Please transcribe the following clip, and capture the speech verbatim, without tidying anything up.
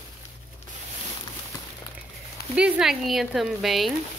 Bisnaguinha também.